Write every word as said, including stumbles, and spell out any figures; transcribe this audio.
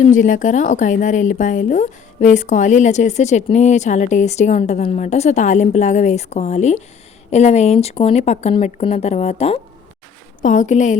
జీలకర్ర, ఒక ఐదారు ఎల్లిపాయలు వేసుకోవాలి. ఇలా చేస్తే చట్నీ చాలా టేస్టీగా ఉంటుంది అనమాట. సో తాలింపులాగా వేసుకోవాలి. ఇలా వేయించుకొని పక్కన పెట్టుకున్న తర్వాత పావు కిలో.